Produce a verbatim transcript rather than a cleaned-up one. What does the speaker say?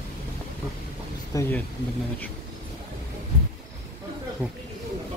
Стоять, блядь. Фу.